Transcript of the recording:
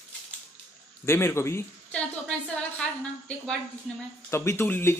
दे मेरे को भी। चल तू अपना हिस्सा वाला खा ना, देखो बांट जिसने मैं। तभी तू लेके।